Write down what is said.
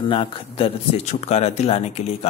खतरनाक दर्द से छुटकारा दिलाने के लिए।